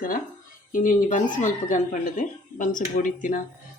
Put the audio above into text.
ಇನಿ ಒಂಜಿ buns ಮಲ್ಪುಗ ಪಂಡದು buns ಬೋಡಿತ್ತಿನ.